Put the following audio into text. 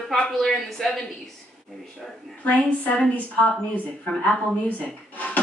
Popular in the 70s. Baby Shark now. Playing 70s pop music from Apple Music.